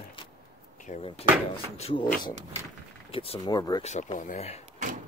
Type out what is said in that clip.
Okay, we're going to take out some tools and get some more bricks up on there.